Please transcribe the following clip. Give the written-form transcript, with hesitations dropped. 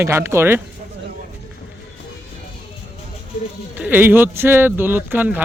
ঘাট করে। এই হচ্ছে দৌলতখান ঘাট।